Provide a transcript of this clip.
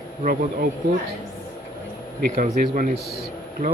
Robot output, because this one is closed.